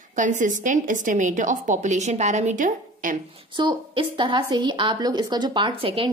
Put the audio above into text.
Consistent estimator of population parameter m. So इस तरह से ही आप लोग इसका जो पार्ट सेकेंड।